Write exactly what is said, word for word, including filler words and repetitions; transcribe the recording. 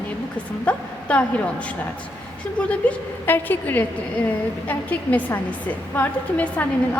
Bu kısımda dahil olmuşlardır. Şimdi burada bir erkek üret, erkek mesanesi vardır ki mesanenin